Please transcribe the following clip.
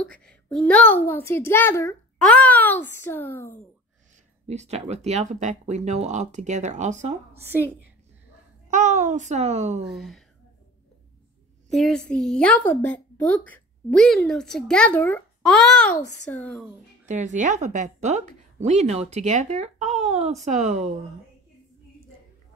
We know all together also. We start with the alphabet we know all together also. Sing. Also. There's the alphabet book we know together also. There's the alphabet book we know together also.